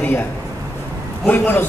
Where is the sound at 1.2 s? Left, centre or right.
Left.